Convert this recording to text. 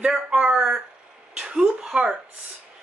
There are two parts.